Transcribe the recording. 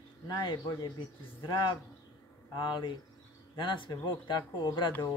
Najbolje biti zdrav, ali danas me Bog tako obradovao.